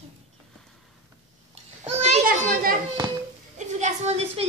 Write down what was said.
If you guys want this video.